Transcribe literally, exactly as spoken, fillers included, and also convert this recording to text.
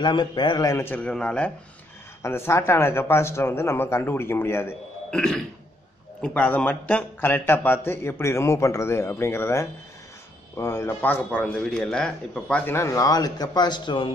எல்லாமே பேரலாக இணைச்சிருக்கிறதுனால அந்த ஷார்ட்டான கெப்பாசிட்டரை வந்து நம்ம கண்டுபிடிக்க முடியாது. இப்போ அதை மட்டும் கரெக்டாக பார்த்து எப்படி ரிமூவ் பண்ணுறது அப்படிங்கிறத இதில் பார்க்க போகிறோம் இந்த வீடியோவில். இப்போ பார்த்தீங்கன்னா நாலு கெப்பாசிட்டர் வந்து.